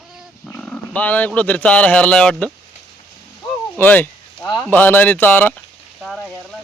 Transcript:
बाणाने कुठं तरी चारा हेरलाय वाटतं. होय, बाणाने चारा. चारा हेरला.